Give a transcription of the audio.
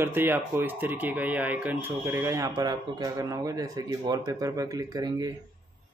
करते ही आपको इस तरीके का ये आइकन शो करेगा। यहाँ पर आपको क्या करना होगा, जैसे कि वॉलपेपर पर क्लिक करेंगे।